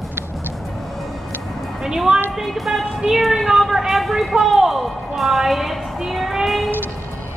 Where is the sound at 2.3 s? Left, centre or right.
Centre.